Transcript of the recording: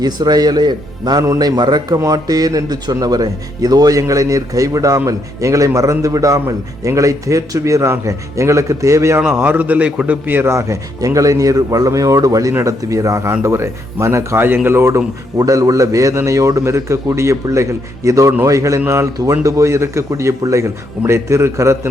இஸ்ரவேலே, நான் உன்னை மறக்க மாட்டேன் என்று சொன்னவரே, இதோ எங்களை நீர் கைவிடாமல், எங்களை மறந்து விடாமல் எங்களை தேற்றுவீராக. எங்களுக்கு தேவையான ஆறுதலை கொடுப்பீராக. எங்களை நீர் வல்லமையோடு வழி நடத்துவீராக. ஆண்டவரே, மன காயங்களோடும் உடல் உள்ள வேதனையோடும் இருக்கக்கூடிய பிள்ளைகள், இதோ நோய்களினால் துவண்டு போய் இருக்கக்கூடிய பிள்ளைகள், உம்முடைய திரு கரத்தின்.